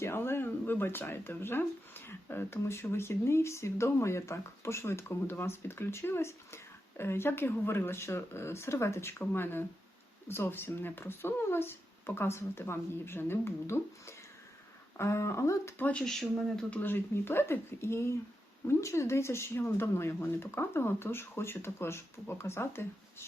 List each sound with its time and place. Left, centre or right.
0.0 s speech: left
9.2 s speech: left
15.8 s speech: centre
16.0 s speech: centre
16.6 s speech: centre
16.9 s speech: left